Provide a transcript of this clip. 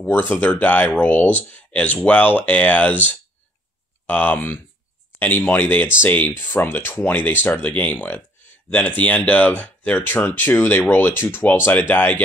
worth of their die rolls, as well as any money they had saved from the 20 they started the game with. Then at the end of their turn 2, they roll a 2 12-sided die again.